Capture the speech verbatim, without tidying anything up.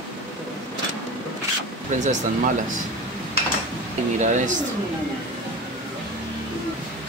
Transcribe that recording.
Prensas están malas. Y mirar esto.